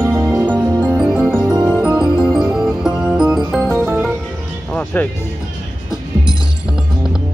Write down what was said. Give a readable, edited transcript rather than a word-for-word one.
How long it takes?